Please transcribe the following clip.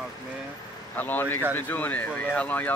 Man. How long niggas been doing it? How long y'all